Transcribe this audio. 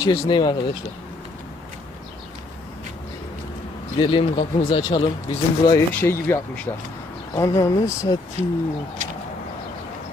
İçerisindeyim arkadaşlar. Gidelim, kapımızı açalım. Bizim burayı şey gibi yapmışlar. Ananı satayım.